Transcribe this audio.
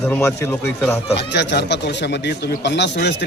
धर्माचे लोक इथे राहतात. मागच्या 4-5 वर्षामध्ये तुम्ही 50 वेळेस.